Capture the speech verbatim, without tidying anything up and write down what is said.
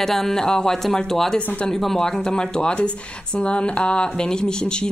Dann äh, heute mal dort ist und dann übermorgen dann mal dort ist, sondern äh, wenn ich mich entschieden